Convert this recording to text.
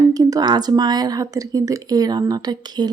কিন্তু আজ মায়ের হাতের কিন্তু এই রান্নাটা খেলাম।